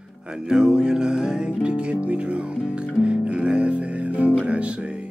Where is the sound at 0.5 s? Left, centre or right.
Centre.